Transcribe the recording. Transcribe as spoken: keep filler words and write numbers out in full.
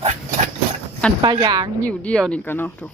อันปลายางอยู่เดียวนี่ก็เนาะทุก